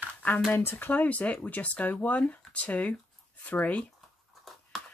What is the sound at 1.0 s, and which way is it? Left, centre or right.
Speech, left.